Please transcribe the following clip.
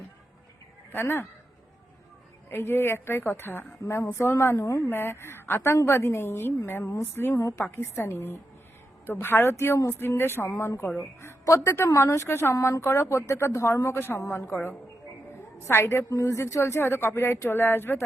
তাই না? এই যে একটাই কথা, मैं মুসলমান হুঁ, मैं আতঙ্কবাদী নেই, मैं মুসলিম হুঁ, পাকিস্তানি নেই। তো ভারতীয় মুসলিমদের সম্মান করো, প্রত্যেকটা মানুষকে সম্মান করো, প্রত্যেকটা ধর্মকে সম্মান করো। সাইডে মিউজিক চলছে, হয়তো কপিরাইট চলে আসবে।